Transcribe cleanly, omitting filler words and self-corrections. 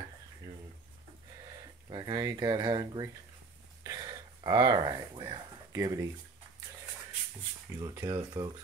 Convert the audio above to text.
Like I ain't that hungry. All right, well, Gibbity, you gonna tell the folks